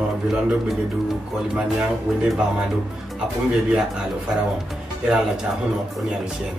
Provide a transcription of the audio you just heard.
Vilondo gbegedu kolimanian wende vamado apumbe bia alo pharaon era la cha huno oni alo chien.